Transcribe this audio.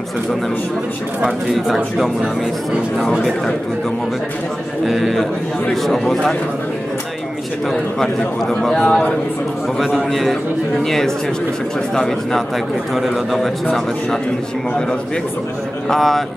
Sezonem bardziej tak w domu, na miejscu, na obiektach tu domowych niż obozach. No i mi się to bardziej podoba, bo według mnie nie jest ciężko się przestawić na takie tory lodowe, czy nawet na ten zimowy rozbieg, a